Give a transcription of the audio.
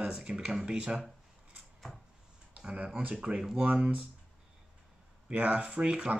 As it can become a beta. And then onto grade 1s. We have 3 Calamity.